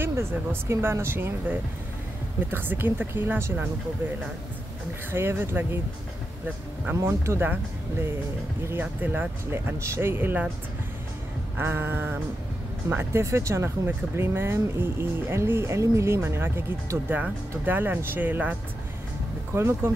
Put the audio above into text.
בזה ועוסקים באנשים ומתחזקים את הקהילה שלנו פה באילת. אני חייבת להגיד המון תודה לעיריית אילת, לאנשי אילת. המעטפת שאנחנו מקבלים מהם אין לי מילים, אני רק אגיד תודה. תודה לאנשי אילת בכל מקום.